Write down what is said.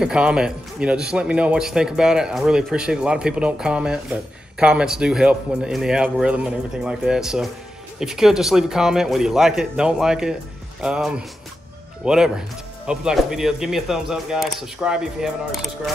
A comment, you know, just let me know what you think about it. I really appreciate it. A lot of people don't comment, but comments do help when in the algorithm and everything like that. So if you could just leave a comment, whether you like it, don't like it, whatever. Hope you like the video. Give me a thumbs up, guys. Subscribe if you haven't already subscribed.